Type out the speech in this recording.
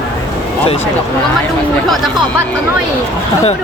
เฉย ก็มาดูเถอะจะขอบัตรมาหน่อย